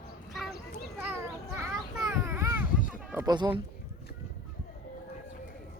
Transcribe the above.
아빠 손.